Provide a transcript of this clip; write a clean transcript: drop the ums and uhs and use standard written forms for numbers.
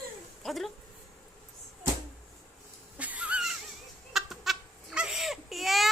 వదులు. ఏ.